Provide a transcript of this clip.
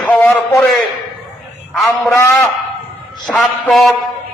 হওয়ার পরে আমরা ছাত্র।